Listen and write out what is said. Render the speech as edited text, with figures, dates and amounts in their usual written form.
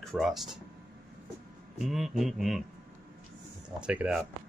Crust. I'll take it out.